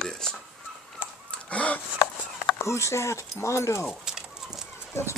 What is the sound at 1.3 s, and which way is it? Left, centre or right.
Crow, left.